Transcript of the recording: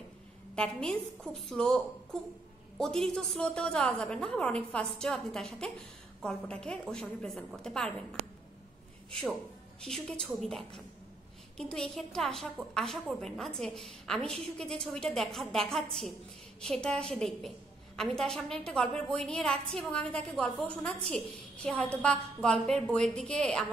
That means খুব slow, খুব অতিরিক্ত স্লোতেও যাওয়া যাবে না, আবার অনেক ফাস্টেও আপনি তার সাথে গল্পটাকে ওর সামনে প্রেজেন্ট করতে পারবেন না। সো শিশুকে ছবি দেখান, কিন্তু এক্ষেত্রে আশা করবেন না যে আমি শিশুকে যে ছবিটা দেখাচ্ছি সেটা সে দেখবে। আমি তার সামনে একটা গল্পের বই নিয়ে রাখছি এবং আমি তাকে গল্পও শোনাচ্ছি, সে হয়তো বা গল্পের বইয়ের দিকে আমার